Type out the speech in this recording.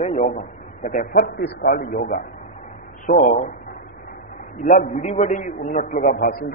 యోగం. That effort is called yoga. So ఇలా విడివడి ఉన్నట్లుగా భాషించి.